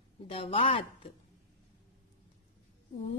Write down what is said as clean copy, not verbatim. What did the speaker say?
दवात। ऊ।